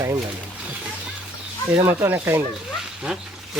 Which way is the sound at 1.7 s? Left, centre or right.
Right.